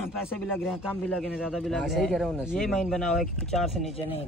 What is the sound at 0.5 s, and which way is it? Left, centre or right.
A man's voice, centre.